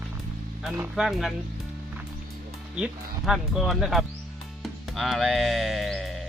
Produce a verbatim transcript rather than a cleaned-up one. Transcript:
อันสร้างกัน อิฐท่านก่อนนะครับ มาแล้ว